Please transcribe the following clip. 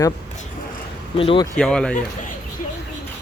ครับ ไม่รู้ว่าเขียวอะไรอ่ะ